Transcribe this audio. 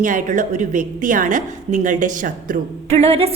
ആയിട്ടുള്ള ഒരു വ്യക്തിയാണ് നിങ്ങളുടെ ശത്രു. മറ്റുള്ളവരുടെ.